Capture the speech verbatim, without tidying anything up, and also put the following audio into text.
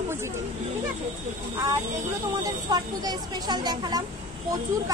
অপোজিটে, ঠিক আছে? আর এগুলো তোমাদের ছট পূজা স্পেশাল দেখালাম, প্রচুর।